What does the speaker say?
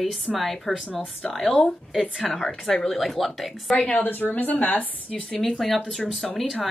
My personal style. It's kind of hard because I really like a lot of things. Right now this room is a mess. You see me clean up this room so many times.